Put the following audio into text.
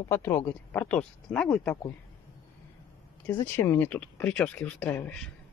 Потрогать. Портос, ты наглый такой? Ты зачем мне тут прически устраиваешь?